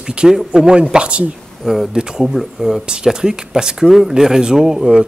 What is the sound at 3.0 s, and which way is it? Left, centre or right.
Speech, centre.